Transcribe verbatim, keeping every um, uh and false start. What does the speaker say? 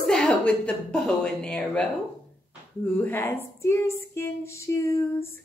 That with the bow and arrow? Who has deerskin shoes?